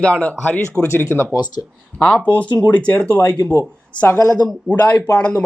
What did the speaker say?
ഇതാണ് ഹരീഷ് കുറിച്ചിരിക്കുന്ന പോസ്റ്റ്. ആ പോസ്റ്റും കൂടി ചേർത്ത് വായിക്കുമ്പോൾ സകലതും ഉടായിപ്പാണെന്ന്.